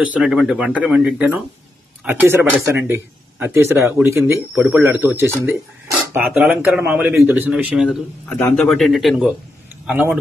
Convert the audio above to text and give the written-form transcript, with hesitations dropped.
చేస్తున్నటువంటి వంటకం ఏంటంటేను అత్తేసర పడేస్తానండి. అత్తేసర ఉడికింది, పొడి పొడిలాడుతూ వచ్చేసింది. పాత్రాలంకరణ మామూలు మీకు తెలిసిన విషయమే కదా. దాంతోపాటు ఏంటంటే ఇంకో అన్నం.